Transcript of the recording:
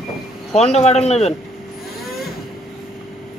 15 carton নেবেন।